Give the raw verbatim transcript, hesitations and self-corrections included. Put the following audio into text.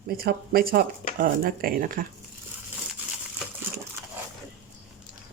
ไม่ชอบไม่ชอบเอ่อเนื้อไก่นะคะ